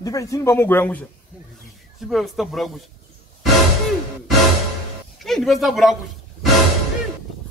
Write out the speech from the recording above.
Ndipe chini pamogo yangu sha. Chipe stabura yangu sha. Ndipe stabura yangu sha.